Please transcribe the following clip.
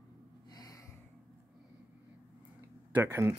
Duck Hunt.